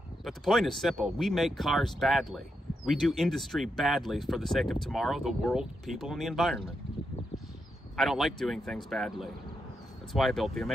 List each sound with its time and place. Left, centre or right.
0.2 s speech: centre
7.9 s speech: centre